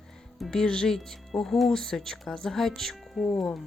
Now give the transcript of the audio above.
Біжить гусочка з гачком.